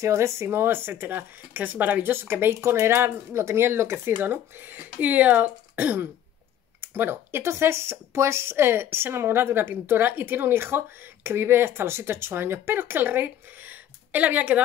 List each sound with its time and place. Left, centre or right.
0.0 s speech: right